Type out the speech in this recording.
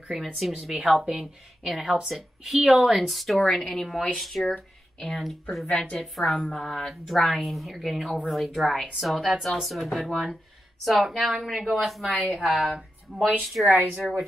Cream. It seems to be helping, and it helps it heal and store in any moisture and prevent it from drying or getting overly dry. So that's also a good one. So now I'm going to go with my moisturizer, which